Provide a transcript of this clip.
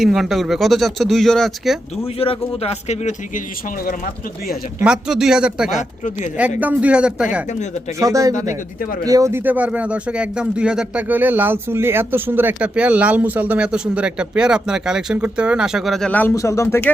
3 ঘন্টা উঠবে। কত চাচ্ছ দুই জোড়া আজকে? দুই জোড়া কবুতর আজকে বিরো থেকে যদি সংগ্রহ করে মাত্র 2000 টাকা। মাত্র 2000 টাকা। মাত্র 2000 টাকা। একদম 2000 টাকা। একদম 2000 টাকা। এরকম দামে সদাই বিদায়। কেউ দিতে পারবে না। কেউ দিতে পারবে না দর্শক। একদম 2000 টাকা হলে লাল চুল্লি এত সুন্দর একটা পেয়ার, লাল মুসালদম এত সুন্দর একটা পেয়ার আপনারা কালেকশন করতে পারবেন। আশা করা যায় লাল মুসালদম থেকে।